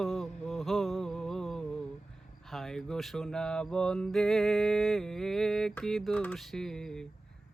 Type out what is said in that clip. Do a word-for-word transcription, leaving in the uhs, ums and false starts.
হায় গো সোনা বন্দে, কি দোষে।